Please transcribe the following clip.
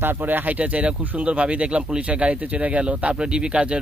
তারপরে হাইটা চাইরা খুব সুন্দরভাবেই দেখলাম পুলিশের গাড়িতে চলে গেল। তারপরে ডিবি কার্যালয়ে।